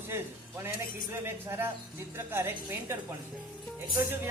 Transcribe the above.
છે જ, પણ એને કીધું એમ એક સારા ચિત્રકાર, એક પેઇન્ટર પણ છે. એક જ.